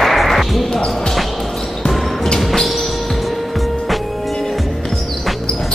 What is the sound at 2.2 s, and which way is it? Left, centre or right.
Train, centre.